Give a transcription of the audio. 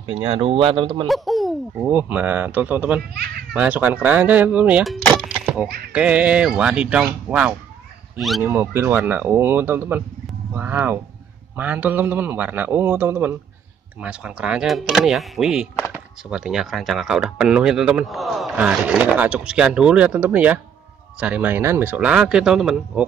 Mobilnya dua teman-teman. Mantul teman-teman. Masukkan keranjang ya teman-teman ya. Oke, wadidaw, wow. Ini mobil warna ungu teman-teman. Wow, mantul teman-teman, warna ungu teman-teman. Masukkan keranjang ya teman-teman ya. Wih, sepertinya keranjang kakak udah penuh ya teman-teman. Hari ini kakak cukup sekian dulu ya teman-teman ya. Cari mainan besok lagi teman-teman.